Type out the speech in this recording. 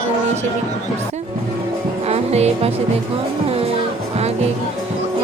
নিয়ে এসে বিক্রি করছে। আর এই পাশে দেখুন, আগে।